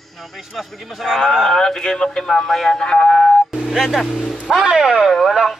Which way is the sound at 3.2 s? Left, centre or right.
Centre.